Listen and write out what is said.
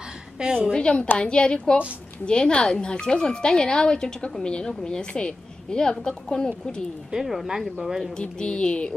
Sinzi ibyo mutangiye, ariko njyewe nta kibazo mfitanye nawe. Icyo nshaka kumenya ni ukumenya se ibyo bavuga kuko ni ukuri. Rero nanjye mbabarira. Didier.